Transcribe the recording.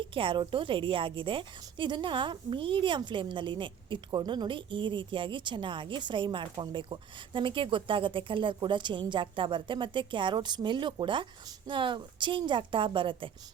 Carrot ರೆಡಿಯಾಗಿದೆ. ಇದನ್ನು medium ಫ್ಲೇಮ್ನಲ್ಲಿನೇ ಇಟ್ಕೊಂಡು ನೋಡಿ ಈ ರೀತಿಯಾಗಿ ಚೆನ್ನಾಗಿ ಫ್ರೈ ಮಾಡ್ಕೊಳ್ಬೇಕು. ನಮಗೆ ಗೊತ್ತಾಗುತ್ತೆ ಕಲರ್ ಕೂಡ ಚೇಂಜ್ ಆಗ್ತಾ ಬರುತ್ತೆ ಮತ್ತು ಕ್ಯಾರೋಟ್ ಸ್ಮೆಲ್ಲು ಕೂಡ ಚೇಂಜ್ ಆಗ್ತಾ ಬರುತ್ತೆ.